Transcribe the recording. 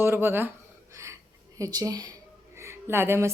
बघा ह्याची लाद्या मस्त.